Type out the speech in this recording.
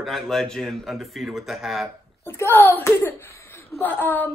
Fortnite legend, undefeated with the hat. Let's go! But.